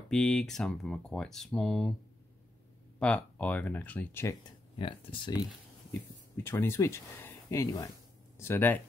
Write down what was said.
Big, some of them are quite small, but I haven't actually checked yet to see which one is which. Anyway, so that